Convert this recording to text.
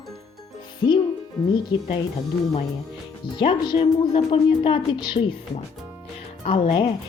Сів Мікі та й думає, як же йому запам'ятати числа. Але